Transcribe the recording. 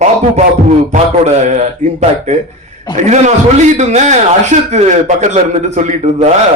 பாப்பு பாப்பு பாட்டோட இம்பாக்ட். இதை நான் சொல்லிக்கிட்டு இருந்தேன், அர்ஷத் பக்கத்துல இருந்துட்டு சொல்லிட்டு இருந்தா.